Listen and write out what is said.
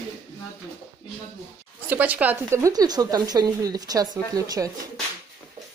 На одну или на двух. Степочка, а ты выключил там что-нибудь или в час выключать?